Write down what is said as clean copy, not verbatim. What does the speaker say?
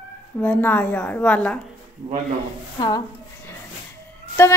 वह ना यार वाला। वाला। हाँ। तो मैं।